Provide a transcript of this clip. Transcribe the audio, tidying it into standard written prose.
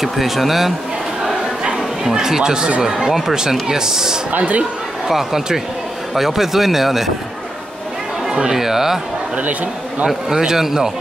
Occupation은 뭐 teacher 쓰고요. One person, yes. Country? 아, country. 아, 옆에 또 있네요. 네. Korea. Relation? No. Religion, no.